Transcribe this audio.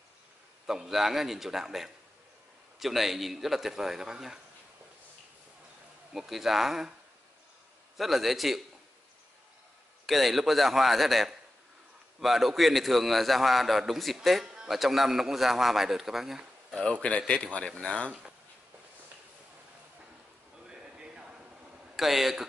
Tổng dáng nhìn chiều nào cũng đẹp. Chiều này nhìn rất là tuyệt vời các bác nhé. Một cái giá rất là dễ chịu. Cây này lúc nó ra hoa rất đẹp. Và đỗ quyên thì thường ra hoa đúng dịp Tết, và trong năm nó cũng ra hoa vài đợt các bác nhé. Cái này Tết thì hoa đẹp lắm. Cây cực.